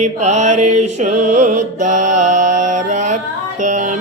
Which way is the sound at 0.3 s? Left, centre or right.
Right.